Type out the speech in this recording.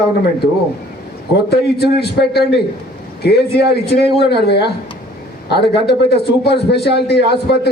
Government కొత్త ఇచ్చి విడిచిపెట్టండి. కేసీఆర్ ఇచ్చినవి కూడా నడవయా? ఆడ గంట పెద్ద సూపర్ స్పెషాలిటీ ఆసుపత్రి.